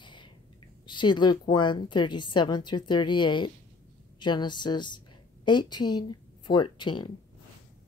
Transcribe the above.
See Luke 1:37 through 38, Genesis 18:14.